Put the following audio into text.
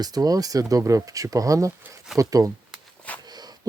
Користувався, добре чи погано, потім.